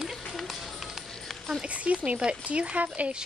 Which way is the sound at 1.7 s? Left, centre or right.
Right.